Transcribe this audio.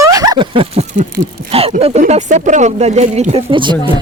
Ну тут все правда, дядь Віть, тут нічого.